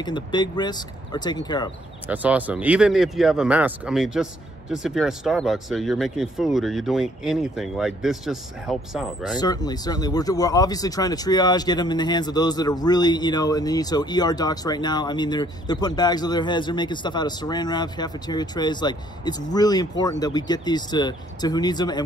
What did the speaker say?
Taking the big risk are taken care of. That's awesome. Even if you have a mask, I mean, just if you're at Starbucks or you're making food or you're doing anything, like this just helps out, right? Certainly, certainly. We're obviously trying to triage, get them in the hands of those that are really, you know, in the need. So ER docs right now, I mean, they're putting bags over their heads, they're making stuff out of saran wrap, cafeteria trays. Like, it's really important that we get these to who needs them. And